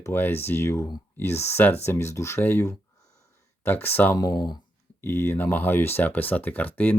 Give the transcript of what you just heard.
Поезію із серцем, і з душею. Так само і намагаюся писати картини.